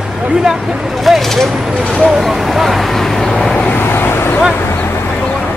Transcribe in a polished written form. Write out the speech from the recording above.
You're not putting it away. Where we control of the line. Right?